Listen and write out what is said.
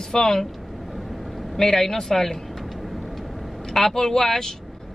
Phone. Mira, ahí no sale. Apple Watch.